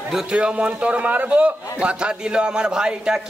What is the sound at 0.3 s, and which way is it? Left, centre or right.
A man's voice, right.